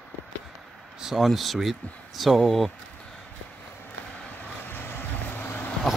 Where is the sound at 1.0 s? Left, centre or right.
Centre.